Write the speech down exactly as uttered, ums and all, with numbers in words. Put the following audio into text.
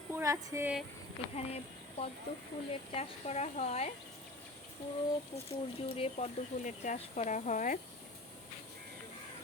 পুকুর আছে, এখানে পদ্ম ফুলের চাষ করা হয়। পুরো পুকুর জুড়ে পদ্ম ফুলের চাষ করা হয়।